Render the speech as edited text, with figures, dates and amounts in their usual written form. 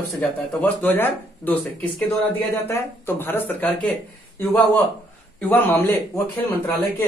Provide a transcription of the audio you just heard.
से जाता है? तो वर्ष 2002 से। किसके द्वारा दिया जाता है? तो भारत सरकार के युवा मामले व खेल मंत्रालय के।